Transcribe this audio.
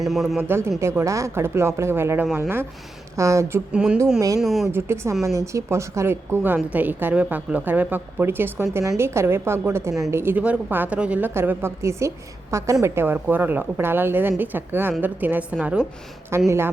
2-3 ముద్దలు తింటే కూడా కడుపు లోపలికి వెళ్ళడం వలన ముందు మెయిన్ జుట్టుకు సంబంధించి పోషకాలు ఎక్కువగా అందుతాయి ఈ కరివేపాకులో. కరివేపాకు పొడి చేసుకొని తినండి, కరివేపాకు కూడా తినండి. ఇదివరకు పాత రోజుల్లో కరివేపాకు తీసి పక్కన పెట్టేవారు కూరల్లో. ఇప్పుడు అలా లేదండి, చక్కగా అందరూ తినేస్తున్నారు. అన్ని.